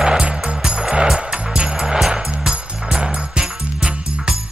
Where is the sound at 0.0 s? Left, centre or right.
Centre.